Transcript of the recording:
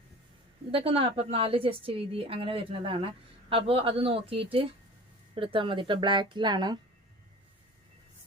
ഇതൊക്കെ 44 ചെസ്റ്റ് വീതി അങ്ങനെ വരുന്നതാണ്. അപ്പോൾ അത് നോക്കിയിട്ട് എടുത്താൽ മതി കേട്ടോ. ബ്ലാക്കിലാണ്.